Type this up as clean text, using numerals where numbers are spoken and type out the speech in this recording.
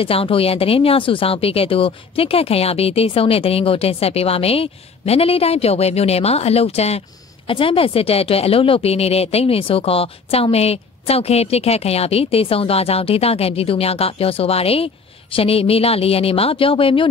ကြောင်းထိုးရန်သတင်းများစုဆောင်းပေးခဲ့သူပြစ်ခတ်ခံရပြီးတေဆုံးတဲ့သတင်းကိုတင်ဆက်ပေးပါမယ်။မန္တလေးတိုင်းပျော်ပွဲမြို့နယ်မှာအလုတ်ချမ်းအကြမ်းဖက်စစ်တပ်အတွက်အလုတ်လုပ်ပေးနေတဲ့သိန်းလွင်စိုးခေါ်ကြောင်မဲကြောက်ခဲပစ်ခတ်ခံရပြီးတေဆုံးသွားကြောင်းဒေသခံပြည်သူများကပြောဆိုပါတယ်။ယနေ့မေလ၄ရက်နေ့မှာပျော်ပွဲမြို့